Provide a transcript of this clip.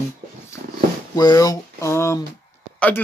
Well, I